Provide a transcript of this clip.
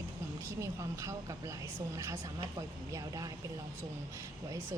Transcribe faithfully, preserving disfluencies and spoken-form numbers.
ผมที่มีความเข้ากับหลายทรงนะคะ สามารถปล่อยผมยาวได้เป็นรองทรงไว้เสริม